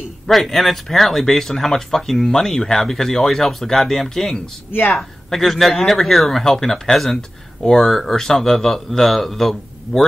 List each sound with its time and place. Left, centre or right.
0.3 s speech: centre
4.6 s speech: left
4.9 s speech: centre